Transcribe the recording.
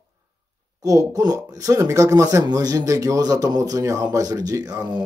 そういうの見かけません？無人で餃子ともつ煮を販売するじ、